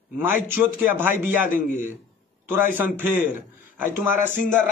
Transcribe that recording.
माई चोत के भाई बिया देंगे तोरा ऐसा फेर। आई तुम्हारा सिंगर।